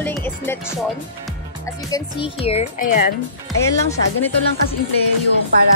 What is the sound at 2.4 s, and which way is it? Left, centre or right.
Speech, centre.